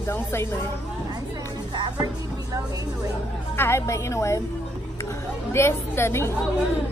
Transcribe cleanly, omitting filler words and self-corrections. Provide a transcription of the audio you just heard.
Don't say nothing. Alright, but anyway, Destiny.